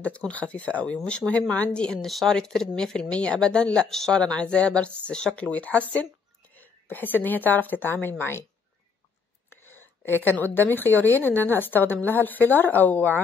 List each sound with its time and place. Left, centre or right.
0.0 s speech: left; by 4.2 s centre
4.2 s speech: centre
6.5 s a sound: left
7.2 s speech: left
9.7 s a woman's voice: left